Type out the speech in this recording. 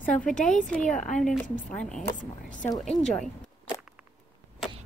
So for today's video, I'm doing some slime ASMR, so enjoy.